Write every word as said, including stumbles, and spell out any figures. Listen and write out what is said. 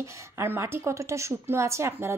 আর মাটি কতটা শুকনো আছে আপনারা।